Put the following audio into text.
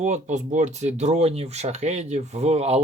По зборці дронів, шахедів в.